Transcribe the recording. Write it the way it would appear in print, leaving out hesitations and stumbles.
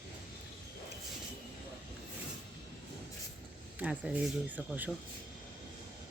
આ સાઈડ જોઈ શકો છો.